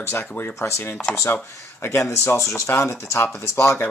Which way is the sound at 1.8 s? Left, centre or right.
Left.